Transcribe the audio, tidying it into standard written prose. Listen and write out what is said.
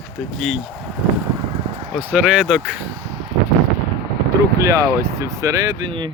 Такий осередок трухлявості всередині.